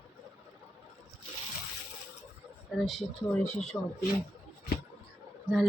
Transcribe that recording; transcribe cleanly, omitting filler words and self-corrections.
तर अशी थोडीशी शॉपिंग झाली.